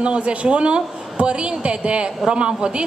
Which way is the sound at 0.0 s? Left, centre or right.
Right.